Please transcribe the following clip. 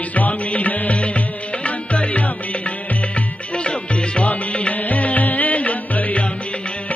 स्वामी है, अंतर्यामी है, वो सबके स्वामी है, अंतर्यामी है।